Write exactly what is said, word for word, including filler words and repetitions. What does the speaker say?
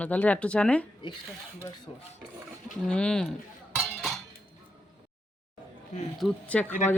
তাহলে একটু চা নে। Extra sugar source. হুম, দুধ চা খাওয়া।